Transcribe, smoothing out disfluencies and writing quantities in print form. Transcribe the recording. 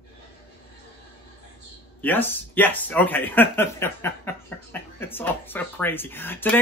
Yes? Yes, okay. It's all so crazy. Today